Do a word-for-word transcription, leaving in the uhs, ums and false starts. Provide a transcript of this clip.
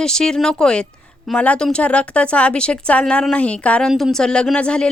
शीर नकोयत, मला तुमच्या रक्ताचा अभिषेक चालणार नाही, कारण तुमचं लग्न झालेलं.